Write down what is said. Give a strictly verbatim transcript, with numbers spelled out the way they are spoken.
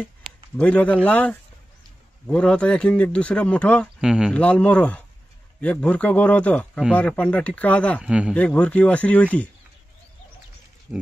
बैल होता लाल, गोर होता एक एक दुसरं मोठं हम्म, हम्म. लाल मोर, एक भुरकं गोर होतं, कपार पांढरा टिक्का होता, हम्म. एक भुरकी वासरी होती.